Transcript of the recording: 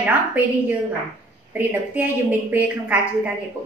ណោះពេលនេះយើងរៀននៅផ្ទះយើងមានពេលក្នុងការជួយការងារពុក។